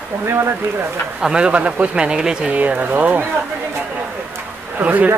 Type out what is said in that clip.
होने वाला ठीक रहता है। हमें तो मतलब कुछ महीने के लिए चाहिए था तो मुश्किल।